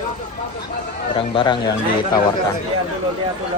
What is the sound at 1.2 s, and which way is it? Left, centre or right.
Speech, centre.